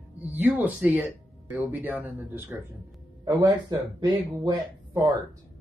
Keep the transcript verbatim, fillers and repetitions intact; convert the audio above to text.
You will see it. It will be down in the description. Alexa, big wet fart.